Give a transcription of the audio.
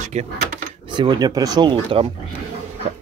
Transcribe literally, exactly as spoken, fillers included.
Сегодня пришел утром.